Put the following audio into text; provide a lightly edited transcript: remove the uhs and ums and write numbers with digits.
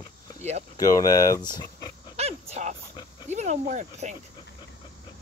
Yep. Gonads. I'm tough, even though I'm wearing pink.